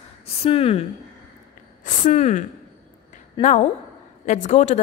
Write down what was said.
Sm, sm. Now let's go to the